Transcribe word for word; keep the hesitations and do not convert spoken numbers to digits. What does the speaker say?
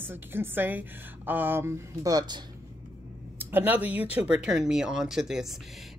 You can say, um, but another YouTuber turned me on to this.